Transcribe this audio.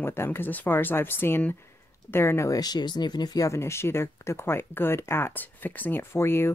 With them, because as far as I've seen, there are no issues, and even if you have an issue, they're quite good at fixing it for you.